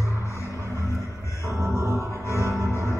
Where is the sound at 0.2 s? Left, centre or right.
Left.